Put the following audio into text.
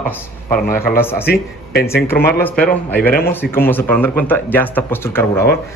Para no dejarlas así. Pensé en cromarlas, pero ahí veremos. Y como se podrán dar cuenta, ya está puesto el carburador.